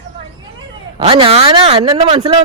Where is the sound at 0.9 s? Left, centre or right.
Centre.